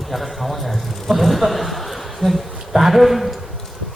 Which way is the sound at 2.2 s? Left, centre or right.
Left.